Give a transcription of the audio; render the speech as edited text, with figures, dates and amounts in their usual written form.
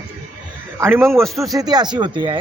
आणि मग वस्तुस्थिती अशी होती आहे.